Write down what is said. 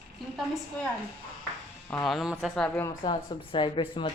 Singtamis ko yan. Oh, ano masasabi mo sa subscribers mo?